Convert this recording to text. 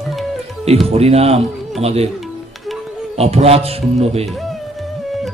এই হরিনাম আমাদের অপরাধ শূন্য হয়ে।